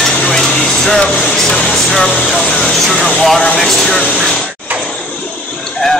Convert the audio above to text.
Doing the syrup, the simple syrup, just a sugar water mixture.